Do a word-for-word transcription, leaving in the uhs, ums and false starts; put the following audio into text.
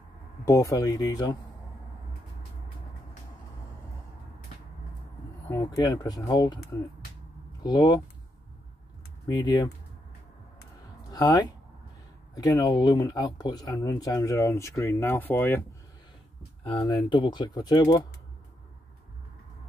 Both L E Ds on. Okay, and press and hold, and low, medium, high. Again, all the lumen outputs and runtimes are on screen now for you. And then double click for turbo.